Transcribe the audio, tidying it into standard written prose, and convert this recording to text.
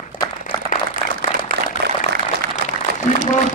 სიტყვას.